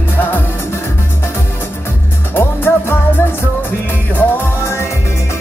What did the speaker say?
Kann. Unter Palmen so wie heute.